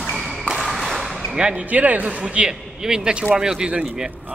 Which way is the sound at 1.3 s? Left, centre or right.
Right.